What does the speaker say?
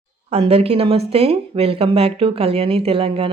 అందరికీ నమస్తే. Welcome back to Kalyani Telangana.